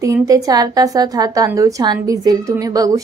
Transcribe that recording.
3 ते 4 तासात हा तांदूळ छान भिजेल. तुम्ही बघू.